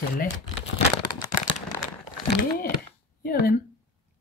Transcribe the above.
Tele. Yeah, yeah then.